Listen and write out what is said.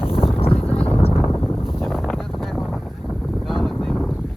जावं लागत नाही.